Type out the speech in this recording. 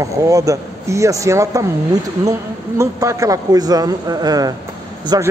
Roda. E assim, ela tá muito... Não tá aquela coisa exagerada.